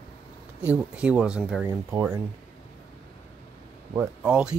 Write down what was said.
He wasn't very important. What all he